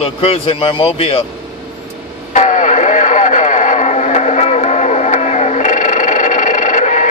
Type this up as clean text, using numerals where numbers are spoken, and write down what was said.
Cruising my mobile.